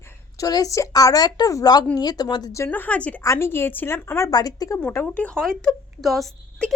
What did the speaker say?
চলে এসেছি আরও একটা ভ্লগ নিয়ে তোমাদের জন্য হাজির। আমি গিয়েছিলাম আমার বাড়ির থেকে মোটামুটি হয়তো 10 থেকে